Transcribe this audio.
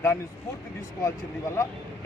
దాన్ని స్ఫూర్తి తీసుకోవాల్సింది వల్ల.